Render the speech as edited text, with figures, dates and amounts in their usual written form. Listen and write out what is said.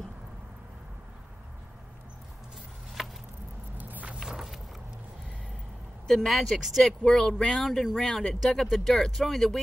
The magic stick whirled round and round. It dug up the dirt, throwing the